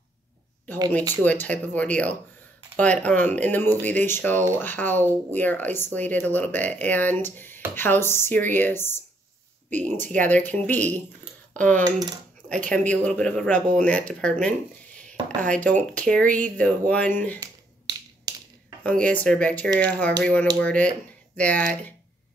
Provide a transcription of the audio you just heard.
Hold me to it type of ordeal. But in the movie, they show how we are isolated a little bit and how serious being together can be. I can be a little bit of a rebel in that department. I don't carry the one fungus or bacteria, however you want to word it, that